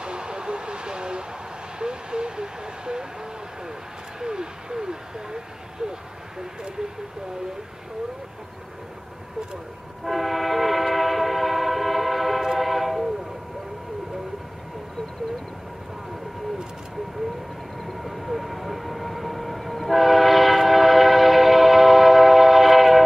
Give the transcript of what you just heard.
Integrity failure. Bluetooth detector alpha 22.6. Integrity failure. Total 4 0 0 MPH. Temperature 5 8 degrees. Detector out.